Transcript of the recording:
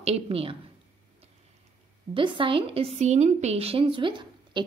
Apnea. This sign is seen in patients with